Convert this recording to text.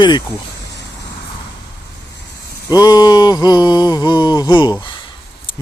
Америку. Ого-го-го.